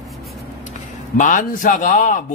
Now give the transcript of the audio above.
만사가.